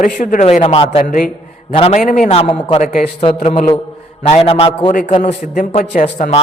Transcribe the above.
పరిశుద్ధుడైన మా తండ్రి, ఘనమైన మీ నామము కొరకై స్తోత్రములు. నాయన, మా కోరికను సిద్ధింపచేస్తున్న.